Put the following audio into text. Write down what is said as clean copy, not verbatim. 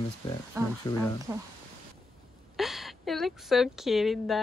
This bit, make sure we don't. Okay. It looks so cute in that.